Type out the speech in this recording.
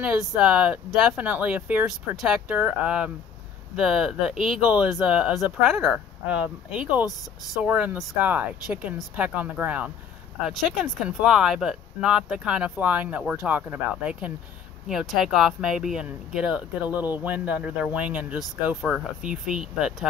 Is definitely a fierce protector. The eagle is a predator. Eagles soar in the sky. Chickens peck on the ground. Chickens can fly, but not the kind of flying that we're talking about. They can, you know, take off maybe and get a little wind under their wing and just go for a few feet. But